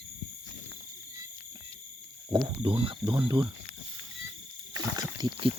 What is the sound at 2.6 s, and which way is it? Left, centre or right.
Speech, right.